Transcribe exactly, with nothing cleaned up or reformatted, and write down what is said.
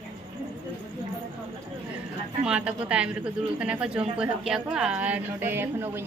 ᱢᱟ ᱛᱟᱠᱚ ᱛᱟᱭᱚᱢ ᱨᱮᱠᱚ ᱫᱩᱲᱩᱵ ᱠᱟᱱᱟ ᱠᱚ, ᱡᱚᱢ ᱠᱚ ᱮᱦᱚᱵ ᱠᱮᱜᱼᱟ ᱠᱚ। ᱟᱨ ᱱᱚᱰᱮ ᱮᱠᱷᱚᱱᱳ ᱵᱟᱹᱧ।